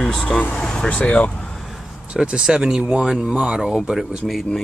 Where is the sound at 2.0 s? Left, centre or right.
Centre.